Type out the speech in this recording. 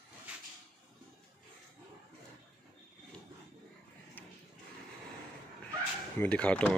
मैं दिखाता हूँ।